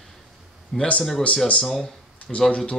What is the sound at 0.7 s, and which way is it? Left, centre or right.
Speech, centre.